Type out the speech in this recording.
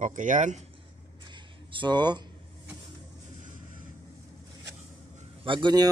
Okay yan. So, bago nyo